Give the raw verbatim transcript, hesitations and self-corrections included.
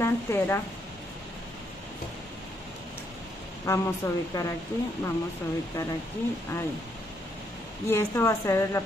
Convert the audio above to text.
Delantera. Vamos a ubicar aquí, vamos a ubicar aquí, ahí. Y esto va a ser la